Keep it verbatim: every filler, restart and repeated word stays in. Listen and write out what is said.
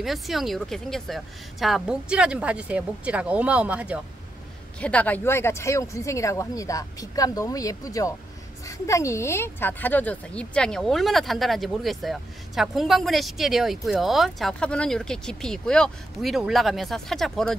수형이 이렇게 생겼어요. 자, 목질화 좀 봐주세요. 목질화가 어마어마하죠. 게다가 이 아이가 자연군생이라고 합니다. 빛감 너무 예쁘죠. 상당히 자 다져줘서 입장이 얼마나 단단한지 모르겠어요. 자, 공방분에 식재되어 있고요. 자, 화분은 이렇게 깊이 있고요. 위로 올라가면서 살짝 벌어져.